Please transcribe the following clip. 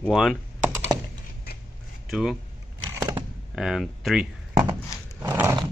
1, 2, and 3.